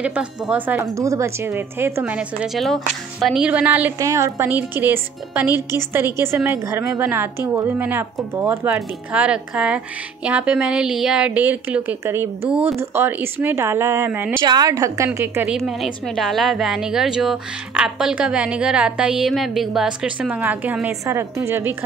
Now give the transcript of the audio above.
मेरे पास बहुत सारे दूध बचे हुए थे तो मैंने सोचा चलो पनीर बना लेते हैं। और पनीर की रेसिपी, पनीर किस तरीके से मैं घर में बनाती हूँ वो भी मैंने आपको बहुत बार दिखा रखा है। यहाँ पे मैंने लिया है 1.5 किलो के करीब दूध और इसमें डाला है मैंने 4 ढक्कन के करीब मैंने इसमें डाला है विनेगर, जो एप्पल का विनेगर आता है। ये मैं बिग बास्केट से मंगा के हमेशा रखती हूँ, जब भी।